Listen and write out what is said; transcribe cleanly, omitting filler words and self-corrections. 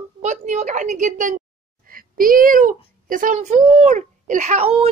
بطني وجعاني جدا. بيرو يا صنفور الحقوني.